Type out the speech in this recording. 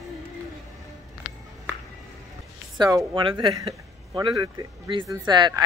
So one of the reasons that